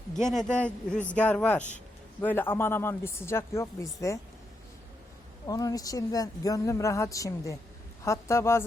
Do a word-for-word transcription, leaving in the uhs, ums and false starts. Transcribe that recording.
Gene de rüzgar var. Böyle aman aman bir sıcak yok bizde. Onun için ben gönlüm rahat şimdi. Hatta bazı